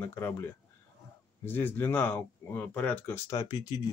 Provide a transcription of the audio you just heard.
На корабле. Здесь длина порядка 150.